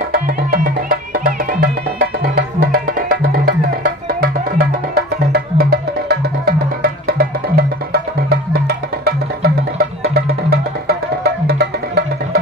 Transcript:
(no speech)